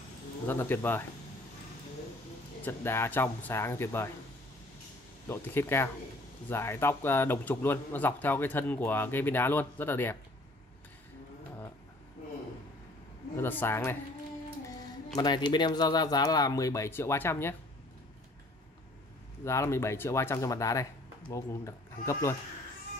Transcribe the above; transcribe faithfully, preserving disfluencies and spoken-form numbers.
Rất là tuyệt vời. Chất đá trong sáng tuyệt vời. Độ tinh khiết cao. Giải tóc đồng trục luôn, nó dọc theo cái thân của cái viên đá luôn, rất là đẹp. Đó. Rất là sáng này. Mặt này thì bên em giao ra giá là mười bảy triệu ba trăm nhé. Giá là mười bảy triệu ba trăm cho mặt đá này, vô cùng đẳng cấp luôn.